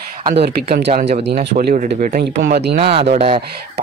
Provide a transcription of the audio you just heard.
அந்த ஒரு பிக்கம் சேலஞ்சை பார்த்தீங்கன்னா சொல்லி விட்டுட்டு போயிட்டோம். இப்போ பார்த்தீங்கன்னா அதோட.